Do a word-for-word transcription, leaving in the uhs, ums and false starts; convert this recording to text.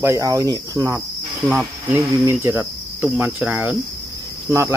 បីឲ្យនេះផ្នត់ផ្នត់នេះវាមានចរិតទុំបានច្រើនផ្នត់។